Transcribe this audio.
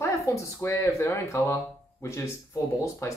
Player forms a square of their own colour, which is 4 balls placed.